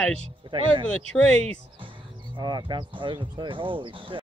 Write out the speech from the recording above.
Over the trees. Oh, it bounced over too. Holy shit.